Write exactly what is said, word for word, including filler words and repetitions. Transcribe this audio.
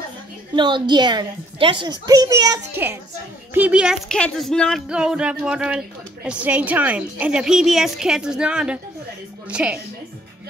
No, again. This is P B S Kids. P B S Kids is not go to for the same time. And the P B S Kids is not check.